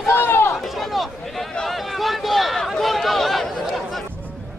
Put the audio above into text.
¡Corto! ¡Corto!